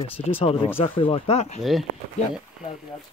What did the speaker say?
So just hold it exactly like that. There. Yep.